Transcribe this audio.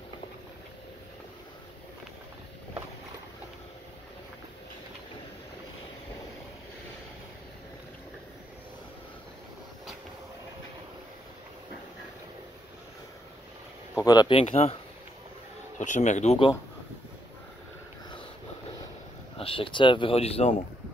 Pogoda piękna. Zobaczymy, jak długo. Aż się chce wychodzić z domu.